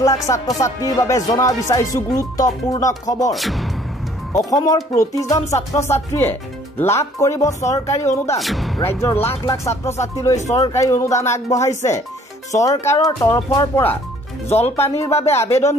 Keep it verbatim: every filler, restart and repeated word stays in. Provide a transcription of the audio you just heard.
লাখ ছাত্ৰ ছাত্ৰীৰ বাবে জনাব বিচাৰিছো গুৰুত্বপূৰ্ণ খবৰ। অসমৰ প্ৰতিজন ছাত্ৰ ছাত্ৰীয়ে লাভ কৰিব চৰকাৰী অনুদান। ৰাজ্যৰ লাখ লাখ ছাত্ৰ ছাত্ৰীলৈ চৰকাৰী অনুদান আগবঢ়াইছে চৰকাৰৰ তৰফৰ পৰা। জলপানীৰ বাবে আবেদন।